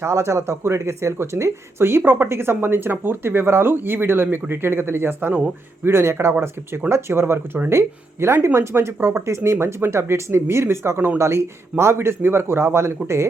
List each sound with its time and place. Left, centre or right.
0.0 s speech: right